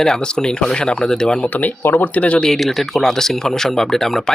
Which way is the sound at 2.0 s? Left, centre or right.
Left.